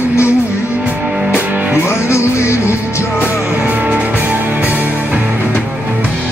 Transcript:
The wind like a little child.